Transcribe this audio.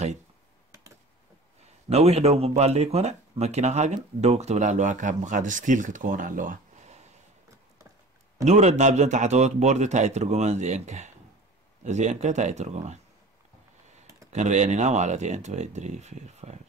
ነዊሕ ደው ምባል ዘይኮነ መኪናኻ ግን ደው ክትብል ኣለዋ፣ ካብ ምኻድ still ክትከውን ኣለዋ። ንውረድ ናብዘን ታሕተዎት ቦርድ። እንታይ ትርጉመን እዚአንከ? እዚአንከ እንታይ ትርጉመን ክንሪአን ኢና ማለት እዩ። 1 2 3 4 5.